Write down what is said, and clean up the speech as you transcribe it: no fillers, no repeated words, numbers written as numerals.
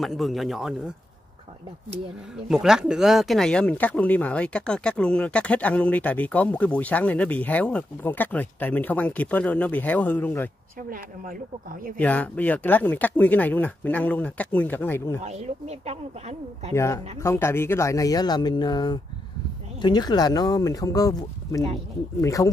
Mảnh vườn nhỏ nhỏ nữa. Khỏi đọc bìa. Một lát nữa cái này mình cắt luôn đi mà ơi, cắt luôn, cắt hết ăn luôn đi, tại vì có một cái buổi sáng này nó bị héo, con cắt rồi, tại mình không ăn kịp nó bị héo hư luôn rồi. Sao lại mọi lúc có như vậy? Dạ, bây giờ cái lát nữa mình cắt nguyên cái này luôn nè, mình ăn luôn nè, cắt nguyên cả cái này luôn nè. Mọi lúc miếng trong có ăn cả. Dạ, không, tại vì cái loại này á là mình thứ nhất là nó mình không có mình không.